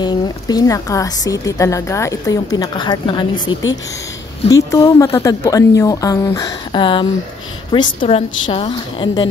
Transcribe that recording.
Pinaka-city talaga. Ito yung pinaka-heart ng aming city. Dito matatagpuan nyo ang restaurant siya and then